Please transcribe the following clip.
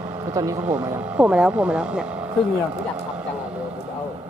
แล้วตอนนี้เขาโผล่มายัง โผล่มาแล้วโผล่มาแล้วเนี่ย ครึ่งยัง อยากขับจังอะเรือผมจะเอา